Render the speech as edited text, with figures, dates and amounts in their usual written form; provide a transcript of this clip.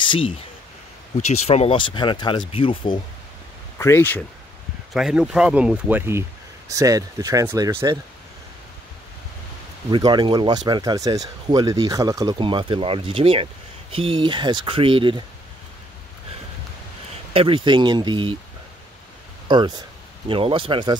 Sea, which is from Allah subhanahu wa ta'ala's beautiful creation. So I had no problem with what he said, the translator said, regarding what Allah subhanahu wa ta'ala says, Huwa alladhi khalaqa lakum ma fil ardi jami'an. He has created everything in the earth. You know, Allah subhanahu wa ta'ala